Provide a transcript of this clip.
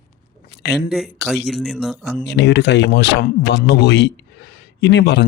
എന്റെ കയ്യിൽ നിന്ന് അങ്ങനെ ഒരു കൈമോശം വന്നുപോയി. ഇനി.